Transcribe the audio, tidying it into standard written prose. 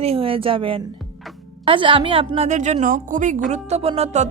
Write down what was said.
হয়ে যাবেন। আজ আমি আপনাদের জন্য খুবই গুরুত্বপূর্ণ তথ্য।